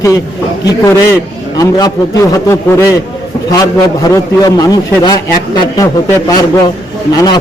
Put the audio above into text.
কি করে আমরা প্রতিহত করে সর্বভারতীয় মানুষেরা এক কাট্টা হতে পারব। নানা।